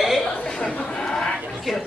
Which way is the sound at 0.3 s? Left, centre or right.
Left.